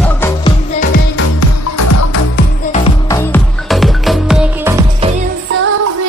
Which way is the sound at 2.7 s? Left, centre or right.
Centre.